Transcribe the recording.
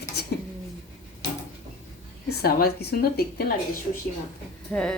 সাবাস, কি সুন্দর দেখতে লাগছে সুশি মতো। হ্যাঁ।